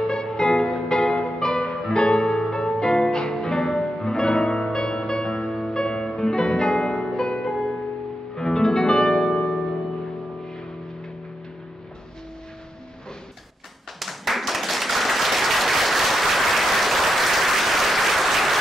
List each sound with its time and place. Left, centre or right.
0.0 s music: left
13.9 s applause: centre